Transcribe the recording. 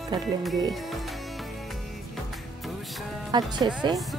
कर लेंगे। अच्छे से।